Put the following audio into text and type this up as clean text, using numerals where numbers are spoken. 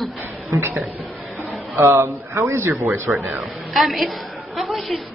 Okay. How is your voice right now? My voice is